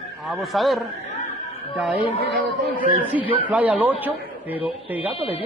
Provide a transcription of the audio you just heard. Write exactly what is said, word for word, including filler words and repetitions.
Vamos a ver. Da el sencillo, fly al ocho, pero pegándole bien.